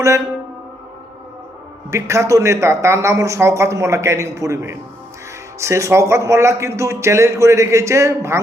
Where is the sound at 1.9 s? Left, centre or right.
Right.